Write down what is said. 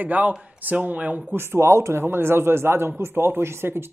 Legal, é um custo alto, né? Vamos analisar os dois lados, é um custo alto hoje cerca de